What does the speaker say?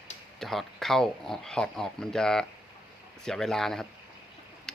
จะถอดเข้าถอดออกมันจะ เสียเวลานะครับ